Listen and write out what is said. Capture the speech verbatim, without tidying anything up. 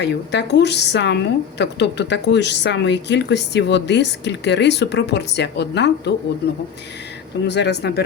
Таку ж саму, так, тобто такої ж самої кількості води, скільки рису, пропорція одна до одного. Тому зараз набираю.